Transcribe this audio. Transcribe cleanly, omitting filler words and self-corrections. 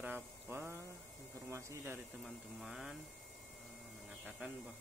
Beberapa informasi dari teman-teman mengatakan bahwa